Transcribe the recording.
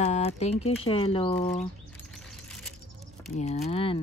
Thank you, Shelo. Ayan.